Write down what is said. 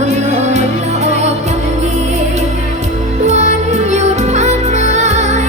หล่อหลอกยำยี วันหยุดพักไม้